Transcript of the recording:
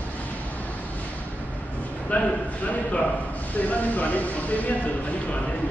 那你转，对，那你转，你从对面走的话，你转的。